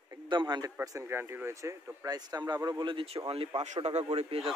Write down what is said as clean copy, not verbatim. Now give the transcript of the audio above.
একদম 100% গ্যারান্টি রয়েছে। তো প্রাইসটা আমরা আবারও বলে দিচ্ছি, অনলি 500 টাকা করে পেয়ে যাচ্ছেন।